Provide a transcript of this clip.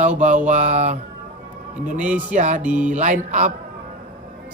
Tahu bahwa Indonesia di line up.